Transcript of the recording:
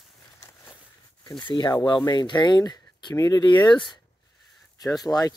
You can see how well maintained community is, just like